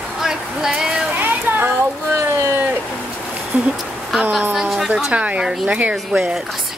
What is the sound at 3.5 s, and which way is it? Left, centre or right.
Speech, right.